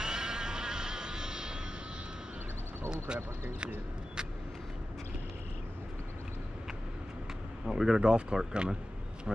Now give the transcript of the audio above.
Oh crap, I can't see it. Oh, we got a golf cart coming.